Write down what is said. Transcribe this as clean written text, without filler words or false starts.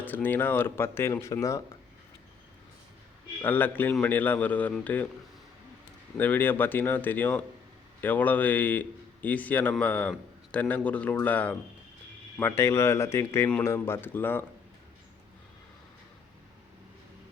வச்சுருந்தீங்கன்னா ஒரு 10 நிமிஷம்தான் நல்லா க்ளீன் பண்ணிடலாம் வருவன்ட்டு. இந்த வீடியோ பார்த்தீங்கன்னா தெரியும் எவ்வளவு ஈஸியாக நம்ம தென்னங்குருத்தில் உள்ள மட்டைகளை எல்லாத்தையும் க்ளீன் பண்ணதுன்னு பார்த்துக்கலாம்.